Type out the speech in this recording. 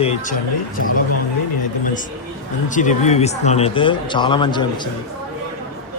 చేయొచ్చండి, చాలా బాగుంది. నేనైతే మంచి మంచి రివ్యూ ఇస్తున్నాను. అయితే చాలా మంచిగా అనిపించింది.